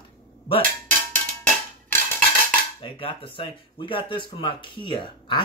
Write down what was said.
But they got the same. We got this from IKEA.